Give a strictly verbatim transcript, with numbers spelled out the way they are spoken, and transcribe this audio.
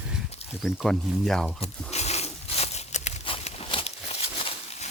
จะเป็นก้อนหินยาวครับ